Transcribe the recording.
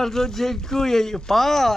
Bardzo dziękuję. Pa!